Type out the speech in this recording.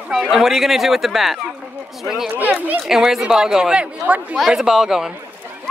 And what are you going to do with the bat? Swing it. And where's the ball going? Where's the ball going?